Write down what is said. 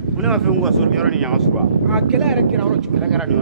Ko ne ma fɛn ko ka sɔrɔ yɔrɔ ni ɲaga sɔrɔ. A kɛlɛ yɛrɛ kɛra yɔrɔ jumɛn? Kɛlɛ kɛra nin.